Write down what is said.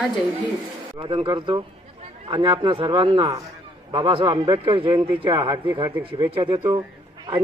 जय भीम. अभिवादन करतो आणि आपणा सर्वांना बाबासाहेब आंबेडकर जयंतीच्या हार्दिक हार्दिक शुभेच्छा देतो. आणि